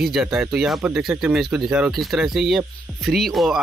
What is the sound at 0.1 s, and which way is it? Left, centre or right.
Speech, centre.